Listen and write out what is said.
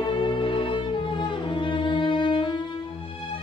(no speech)